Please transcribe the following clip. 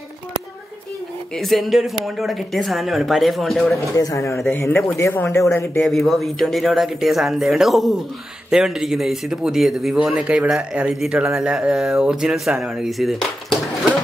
എന്റെ ഒരു ഫോണിന്റെ കൂടെ കിട്ടിയ സാധനമാണ്, പഴയ ഫോണിന്റെ കൂടെ കിട്ടിയ സാധനമാണ്. ഇത് എന്റെ പുതിയ ഫോണിന്റെ കൂടെ കിട്ടിയ വിവോ V20-ന്റെ കൂടെ കിട്ടിയ സാധനം ദേവണ്ട്. ഓ ദേവണ്ടിരിക്കുന്നത് ഗൈസ്. ഇത് പുതിയത് വിവോ എന്നൊക്കെ ഇവിടെ എഴുതിയിട്ടുള്ള നല്ല ഒറിജിനൽ സാധനമാണ് ഗൈസ് ഇത്.